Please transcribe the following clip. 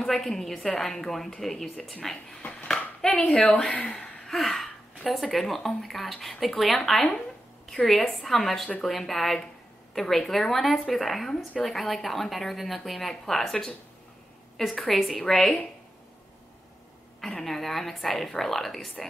As I can use it, I'm going to use it tonight. Anywho, that was a good one. Oh my gosh. The Glam, I'm curious how much the Glam Bag, the regular one is, because I almost feel like I like that one better than the Glam Bag Plus, which is crazy, right? I don't know though. I'm excited for a lot of these things.